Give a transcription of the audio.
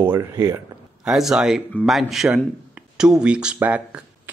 Over here. As I mentioned 2 weeks back,